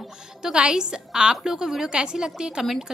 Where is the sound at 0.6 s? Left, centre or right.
Right.